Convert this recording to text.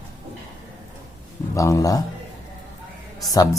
Bangla.